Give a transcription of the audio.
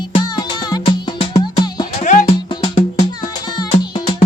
పాలాటిల్లు.